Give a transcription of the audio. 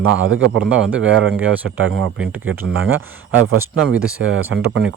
தான். அதுக்கப்புறம் தான் வந்து வேறு எங்கேயாவது செட் ஆகுமா அப்படின்ட்டு கேட்டிருந்தாங்க. அது ஃபஸ்ட் நம்ம இது சென்டர் பண்ணி.